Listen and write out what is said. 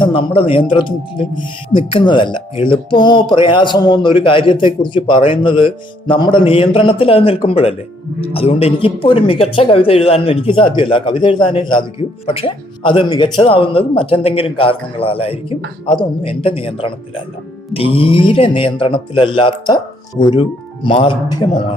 നമ്മുടെ നിയന്ത്രണത്തിൽ നിൽക്കുന്നതല്ല. എളുപ്പമോ പ്രയാസമോ എന്നൊരു കാര്യത്തെക്കുറിച്ച് പറയുന്നത് നമ്മുടെ നിയന്ത്രണത്തിൽ അത് നിൽക്കുമ്പോഴല്ലേ. അതുകൊണ്ട് എനിക്കിപ്പോൾ ഒരു മികച്ച കവിത എഴുതാനൊന്നും എനിക്ക് സാധ്യമല്ല. കവിത എഴുതാനേ സാധിക്കൂ. പക്ഷെ അത് മികച്ചതാവുന്നത് മറ്റെന്തെങ്കിലും കാരണങ്ങളാലായിരിക്കും. അതൊന്നും എന്റെ നിയന്ത്രണത്തിലല്ല. തീരെ നിയന്ത്രണത്തിലല്ലാത്ത ഒരു മാധ്യമമാണ്.